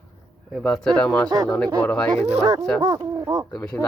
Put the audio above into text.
এই বাচ্চাটা মাশাআল্লাহ অনেক বড় হয়ে গেছে বাচ্চা, তো বেশি।